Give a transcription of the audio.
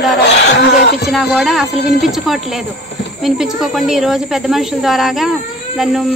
ద్వారా ఫోన్ చేయించినా కూడా అసలు వినిపించుకోవట్లేదు. వినిపించుకోకుండా ఈరోజు పెద్ద మనుషుల ద్వారాగా నన్ను.